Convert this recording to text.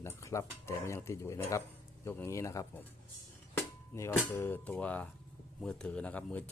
นะครับ แต่มันยังติดอยู่เห็นไหมครับ ยกอย่างนี้นะครับผม นี่ก็คือตัว มือถือนะครับมือ